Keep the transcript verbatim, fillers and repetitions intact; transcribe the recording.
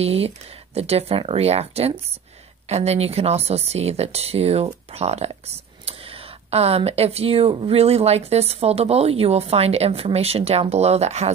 The different reactants, and then you can also see the two products. Um, if you really like this foldable, you will find information down below that has